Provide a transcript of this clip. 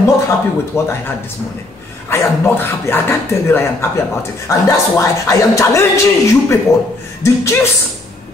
Not happy with what I heard this morning. I am not happy. I can't tell you I am happy about it. And that's why I am challenging you people, the chiefs.